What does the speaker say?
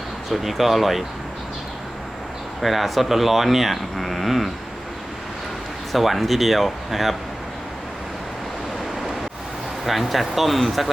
สูตรนี้ก็อร่อย เวลาสดร้อนๆเนี่ย สวรรค์ทีเดียวนะครับ หลังจากต้มสัก